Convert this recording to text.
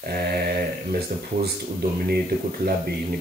Mr Post u dominate ku tlula Benny.